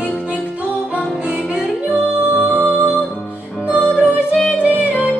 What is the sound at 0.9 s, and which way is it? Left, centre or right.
Music, right.